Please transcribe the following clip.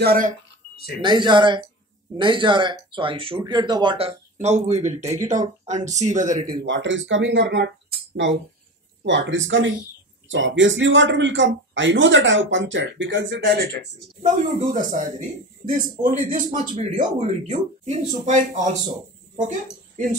जा रहा है, नहीं जा रहा है, नहीं जा रहा है. So I should get the water. Now we will take it out and see whether it is water is coming or not. Now water is coming. So obviously water will come. I know that I have punctured because it's a dilated cyst. Now you do the surgery. This only this much video we will give in supine also. Okay. In